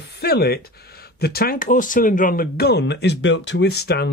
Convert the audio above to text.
Fill it, the tank or cylinder on the gun is built to withstand